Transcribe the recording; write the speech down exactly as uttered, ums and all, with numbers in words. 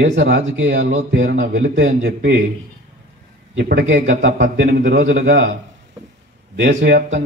దేశ రాజకీయాల్లో తీరన వెలితే అని చెప్పి ఇప్పటికే గత పద్దెనిమిది రోజులుగా దేశవ్యాప్తంగా.